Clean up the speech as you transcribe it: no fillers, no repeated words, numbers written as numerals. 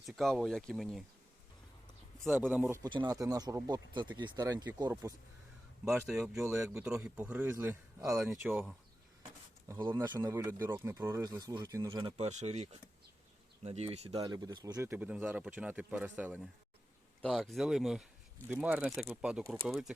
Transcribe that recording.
Цікаво, як і мені. Все, будемо розпочинати нашу роботу. Це такий старенький корпус. Бачите, його бджоли якби трохи погризли, але нічого. Головне, що на вильот дірок не прогризли, служить він вже не перший рік. Надіюсь, і далі буде служити. Будемо зараз починати переселення. Так, взяли ми димар на всяк випадок, рукавиці.